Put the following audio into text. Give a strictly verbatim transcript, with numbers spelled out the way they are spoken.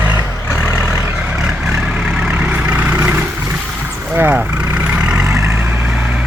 เออ